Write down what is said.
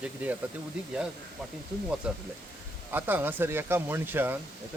जें कितें येता तें उदीक ह्या वाटेनसून वचतलें. आतां हांगासर एका मनशान एका.